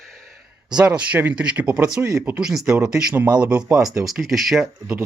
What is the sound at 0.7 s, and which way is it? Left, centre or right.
Speech, centre.